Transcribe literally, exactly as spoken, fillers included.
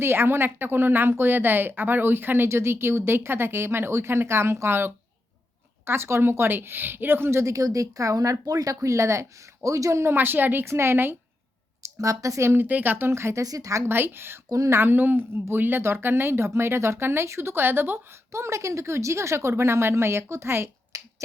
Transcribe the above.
এমন একটা কোনো নাম কইয়া দেয়, আবার ওইখানে যদি কেউ দেখা থাকে, মানে ওইখানে কাম কাজকর্ম করে এরকম যদি কেউ দেখা ওনার পোলটা খুললা দেয়, ওই জন্য মাসি আর রিস্ক নেয় নাই। ভাবতাছি এমনিতেই গাতন খাইতেছি, থাক ভাই, কোন নাম নুম বইলা দরকার নাই, ঢপমাইরা দরকার নাই, শুধু কয়া দেবো তোমরা কিন্তু কেউ জিজ্ঞাসা করবে না আমার মাইয়া কোথায়।